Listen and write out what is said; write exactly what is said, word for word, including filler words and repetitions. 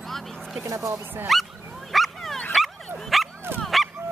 It's picking up all the sound.